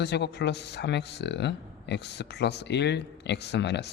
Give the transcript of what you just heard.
x제곱 플러스 3x, x 플러스 1, x 마이너스.